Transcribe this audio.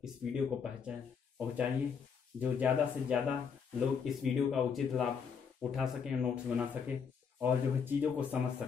इस वीडियो को पहुंचाइए, जो ज़्यादा से ज़्यादा लोग इस वीडियो का उचित लाभ उठा सकें, नोट्स बना सकें और जो है चीज़ों को समझ सकें।